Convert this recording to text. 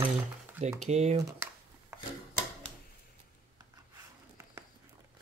Thank you.